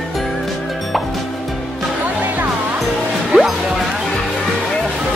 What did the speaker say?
รถเลยเหรอ ขับเร็วนะ